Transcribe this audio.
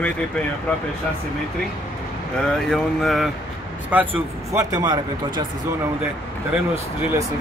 Metri pe aproape 6 metri. E un spațiu foarte mare pentru această zonă unde terenurile sunt.